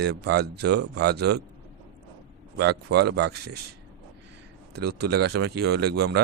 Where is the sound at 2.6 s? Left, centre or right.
Right.